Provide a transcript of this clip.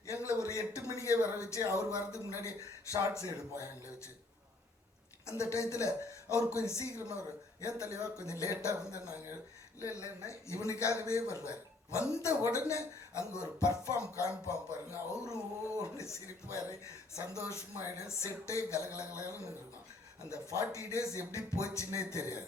எங்களை ஒரு 8 மணிக்கே வர வச்சு, அவர் வர்றதுக்கு முன்னாடி ஷார்ட்ஸ் எடுப்போம் எங்களை வச்சு. அந்த டயத்தில் அவர் கொஞ்சம் சீக்கிரமாக வரும். ஏன் தலைவா கொஞ்சம் லேட்டாக வந்து? நாங்கள் இல்லை இல்லைன்னா இவனுக்காகவே வருவார். வந்த உடனே அங்கே ஒரு பர்ஃபார்ம் காமிப்பான் பாருங்க. அவரும் ஓன்னு சிரிப்பார், சந்தோஷமாயிடும். செட்டே கலகலகலன்னு இருக்கும். அந்த 40 டேஸ் எப்படி போச்சுன்னே தெரியாது.